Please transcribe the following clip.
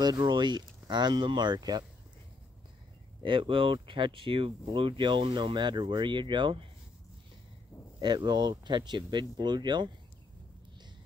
Literally on the market. It will catch you bluegill no matter where you go. It will catch you big bluegill.